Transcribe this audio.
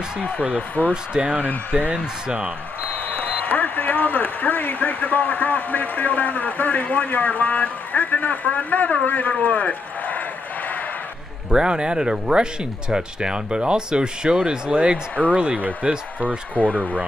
For the first down and then some. Percy on the screen, takes the ball across midfield down to the 31-yard line. That's enough for another Ravenwood. Brown added a rushing touchdown, but also showed his legs early with this first quarter run.